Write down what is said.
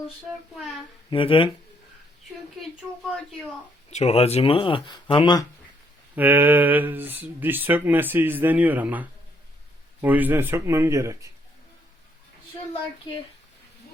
Sökme. Neden? Çünkü çok acıyor. Çok acı mı? Ama diş sökmesi izleniyor ama. O yüzden sökmem gerek. Şuradaki.